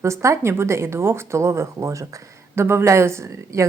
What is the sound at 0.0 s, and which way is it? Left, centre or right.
Speech, right.